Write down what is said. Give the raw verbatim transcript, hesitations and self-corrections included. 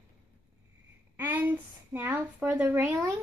And now for the railing.